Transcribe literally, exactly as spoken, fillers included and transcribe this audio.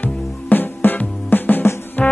(no speech)